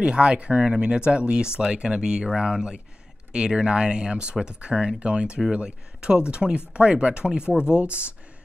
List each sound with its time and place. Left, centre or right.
0.0 s speech: right